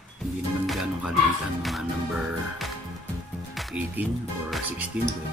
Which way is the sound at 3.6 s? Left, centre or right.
Centre.